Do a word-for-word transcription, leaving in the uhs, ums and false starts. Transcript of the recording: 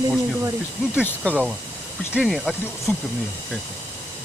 Больше нет. Говори. Ну, ты сказала. Впечатления отли... суперные, конечно.